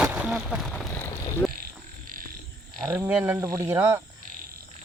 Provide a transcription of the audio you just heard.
அருமையாக நண்டு பிடிக்கிறோம்.